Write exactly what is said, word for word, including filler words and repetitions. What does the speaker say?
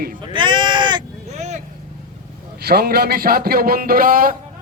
সংগ্রামী সাথী ও বন্ধুরা।